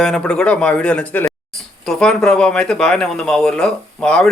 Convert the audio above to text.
అయినప్పుడు కూడా మా వీడియో నచ్చితే తుఫాన్ ప్రభావం అయితే బాగానే ఉంది మా ఊర్లో. మా ఆవిడ.